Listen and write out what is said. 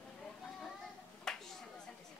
Siéntese, siéntese.